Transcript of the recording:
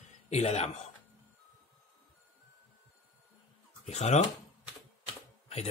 Y le damos. Fijaros. Ahí.